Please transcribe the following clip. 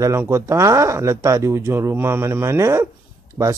Dalam kotak, letak di hujung rumah mana-mana.